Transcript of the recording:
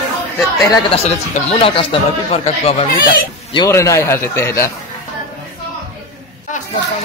Tehdäänkö tässä nyt sitten munakasta vai piparkakkua vai mitä? Juuri näinhän se tehdään.